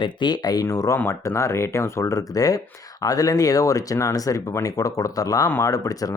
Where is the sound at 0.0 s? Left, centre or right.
Left.